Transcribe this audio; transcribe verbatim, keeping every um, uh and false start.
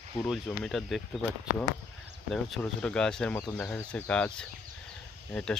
পুরো জমিটা দেখতে পাচ্ছ, দেখো ছোট ছোট গাছের মতন দেখা যাচ্ছে গাছ। এটা।